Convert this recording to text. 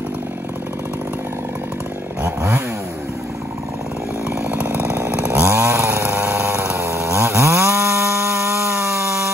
(no speech)